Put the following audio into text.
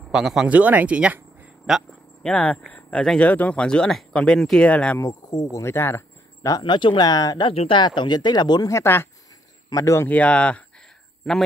Khoảng giữa này anh chị nhá. Đó, nghĩa là ranh giới của tôi khoảng giữa này, còn bên kia là một khu của người ta rồi. Đó, nói chung là đất chúng ta tổng diện tích là 4 hecta. Mặt đường thì 50.